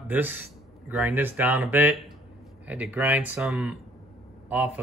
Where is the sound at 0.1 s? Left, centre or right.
Centre.